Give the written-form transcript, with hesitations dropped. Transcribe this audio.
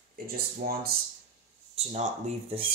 It just wants to not leave this.